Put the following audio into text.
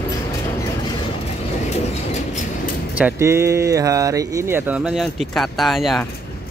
Jadi hari ini ya teman-teman, yang dikatanya